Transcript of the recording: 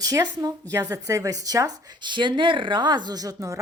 Чесно, я за цей весь час ще не разу жодного.